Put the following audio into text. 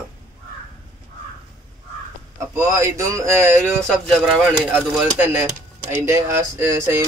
അപ്പോൾ ഇതും ഒരു സബ്ജ പ്രാവാണ്. അതുപോലെ തന്നെ അതിന്റെ ആ സെയിം.